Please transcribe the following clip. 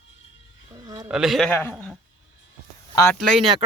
અલે આટલે.